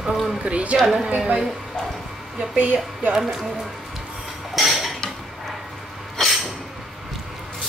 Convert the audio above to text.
អូនគ្រី យកអាហ្នឹងពីរបីយកពីរយកអានេះមួយ។